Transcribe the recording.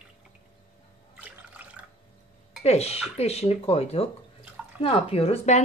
5. 5'ini koyduk. Ne yapıyoruz? Ben